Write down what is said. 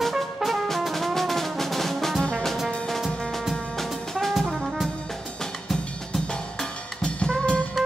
(no speech)